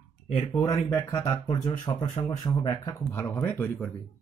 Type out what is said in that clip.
এর পৌরাণিক ব্যাখ্যা, তাৎপর্য, সপ্রসঙ্গ সহ ব্যাখ্যা খুব ভালোভাবে তৈরি করবে।